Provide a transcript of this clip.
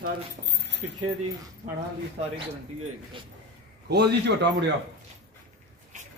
سر، پچھے دی، تھناں دی ساری گارنٹی ہوئے گی سر۔ کھول جی جھوٹا مڑیا۔